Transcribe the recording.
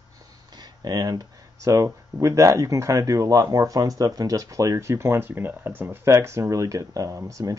And so with that, you can kind of do a lot more fun stuff than just play your Cuepoints. You can add some effects and really get some